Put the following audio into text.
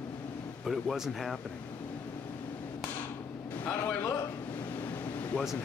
But it wasn't happening. How do I look? It wasn't.